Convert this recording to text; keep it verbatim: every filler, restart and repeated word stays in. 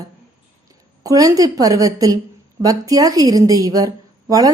குழந்தை பருவத்தில் பக்தியாக இருந்த இவர் வளர்.